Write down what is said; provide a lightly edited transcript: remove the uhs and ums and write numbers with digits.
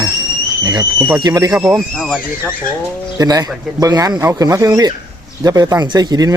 นี่ครับคุณพ่อจิมสวัสดีครับผม สวัสดีครับผม เป็นไงเบิ่งงานเอาขึ้นมาเพิ่งพี่อย่าไปตั้งใส่ขี้ดิน.